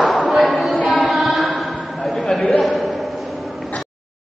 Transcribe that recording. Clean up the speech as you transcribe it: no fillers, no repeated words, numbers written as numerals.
Ada lah.